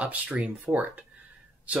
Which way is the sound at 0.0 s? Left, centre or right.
Right.